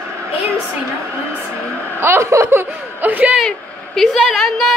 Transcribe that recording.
Insane, not insane. Oh, okay. He said I'm not.